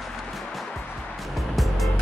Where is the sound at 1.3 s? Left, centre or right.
Centre.